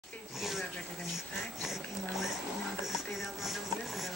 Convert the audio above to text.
If you ever did any fact-checking, Lois, you'd know that the state outlawed them years ago.